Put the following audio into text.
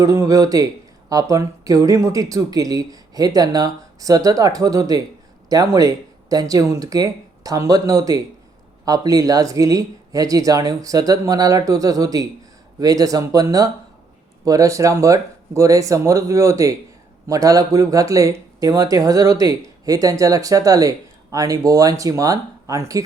जोडून उभे होते. आपण केवढी मोठी चूक केली हे त्यांना सतत आठवत होते. त्यामुळे त्यांचे हुंदके थांबत नव्हते. आपली लाज गेली ह्याची जाणीव सतत मनाला टोचत होती. वेदसंपन्न परशुरामभट गोरे समोरच उभे होते. मठाला कुलूप घातले तेव्हा ते हजर होते हे त्यांच्या लक्षात आले आणि बोवांची मान आणखी.